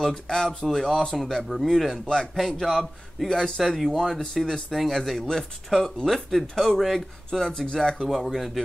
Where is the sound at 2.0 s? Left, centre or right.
Centre.